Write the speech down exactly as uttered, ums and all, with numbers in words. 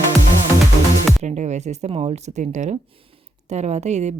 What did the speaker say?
Omelette అయితే డిఫరెంట్గా వేసేస్తే మౌల్డ్స్ తింటారు. తర్వాత ఇది.